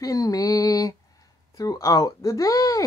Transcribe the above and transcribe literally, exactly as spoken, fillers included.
Me throughout the day.